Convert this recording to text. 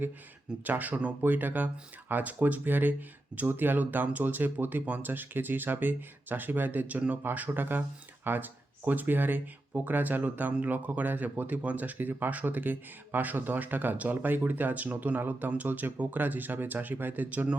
490 টাকা। আজ কোচবিহারে জ্যোতি আলুর দাম চলছে প্রতি 50 কেজি হিসাবে চাষি ভাইদের জন্য 500 টাকা। আজ কোচবিহারে পোখরাজ আলুর দাম লক্ষ্য করা যাচ্ছে প্রতি 50 কেজি 500 থেকে 510 টাকা। জলপাইগুড়িতে আজ নতুন আলুর দাম চলছে পোখরাজ হিসাবে চাষি ভাইদের জন্য।